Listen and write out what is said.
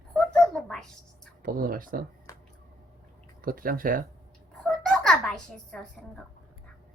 포도도 맛있어. 포도도 맛있어? 그것도 짱차야? 포도가 맛있어, 생각보다.